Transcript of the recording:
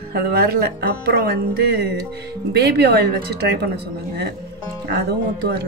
அது வரல. அப்புறம் வந்து பேபி ஆயில் வச்சு ட்ரை பண்ண சொன்னாங்க, அதுவும் ஒத்து வரல.